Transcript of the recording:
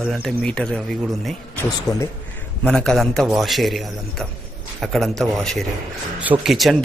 కావాలంటే మీటర్ అవి కూడా ఉన్నాయి, చూసుకోండి. మనకు అదంతా వాష్ ఏరియా, అదంతా అక్కడంతా wash area. So kitchen.